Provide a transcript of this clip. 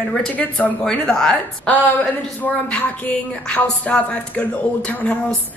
Tickets, so I'm going to that. And then just more unpacking house stuff. I have to go to the old townhouse.